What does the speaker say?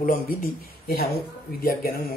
පුළුවන් විදි, ඒ හැම විදියක් ගැනම.